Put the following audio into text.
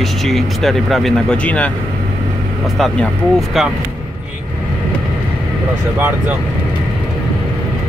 34 prawie na godzinę. Ostatnia połówka i proszę bardzo.